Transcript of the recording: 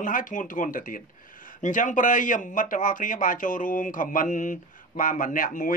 ហើយធ្ងន់ធ្ងន់ទៅទៀត។ អញ្ចឹងប្រិយមិត្តទាំងអស់គ្នា បាទ ចូលរួមខមមិន បាទ ម្នាក់មួយ។